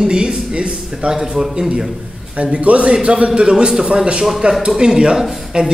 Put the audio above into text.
Indies is the title for India. And because they traveled to the west to find a shortcut to India, and